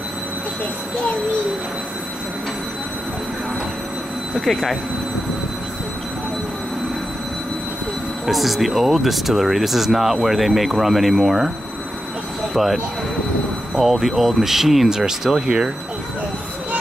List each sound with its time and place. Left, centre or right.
4.5 s speech: centre
8.3 s speech: centre
12.6 s speech: centre
13.7 s speech: centre; by 15.7 s right